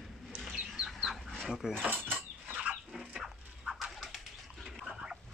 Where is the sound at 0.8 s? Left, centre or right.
Centre.